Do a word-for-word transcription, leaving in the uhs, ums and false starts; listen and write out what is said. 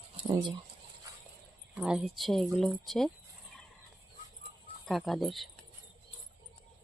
এই যে, আর হচ্ছে এগুলো হচ্ছে কাকাদের।